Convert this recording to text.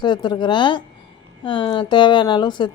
சேர்த்துருக்குறேன். தேவையான அளவு.